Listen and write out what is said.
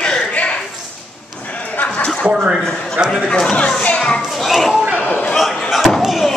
Cornering. Got him in the corner. Oh no!